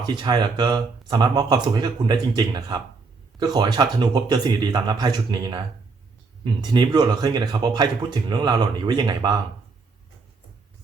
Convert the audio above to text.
ที่ใช่แล้วก็สามารถมอบความสุขให้กับคุณได้จริงๆนะครับ ก็ขอให้ชาวธนูพบเจอสิ่งดีๆตามหน้าไพ่ชุดนี้นะ ทีนี้มาดูเราขึ้นกันนะครับว่าไพ่จะพูดถึงเรื่องราวเหล่านี้ว่ายังไงบ้าง